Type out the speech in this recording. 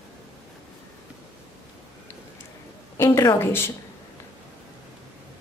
Interrogation.